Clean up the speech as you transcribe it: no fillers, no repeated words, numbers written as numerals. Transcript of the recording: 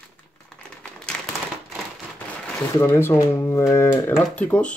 Que también son elásticos.